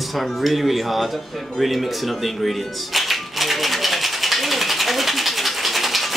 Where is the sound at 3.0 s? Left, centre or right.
Centre.